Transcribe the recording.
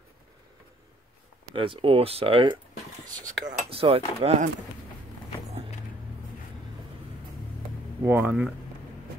There's also, let's just go outside the van, one.